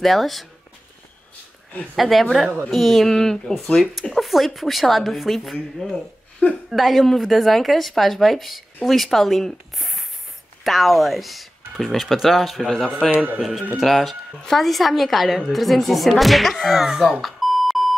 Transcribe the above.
Delas. A Débora e o Filipe. O Filipe, o xalado do Filipe. Dá-lhe o move das ancas para as babes. Luís Paulino. Tauas. Depois vens para trás, depois vens à frente, depois vens para trás. Faz isso à minha cara. 360 à minha cara.